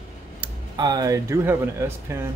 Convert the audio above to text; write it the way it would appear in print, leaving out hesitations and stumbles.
I do have an S Pen.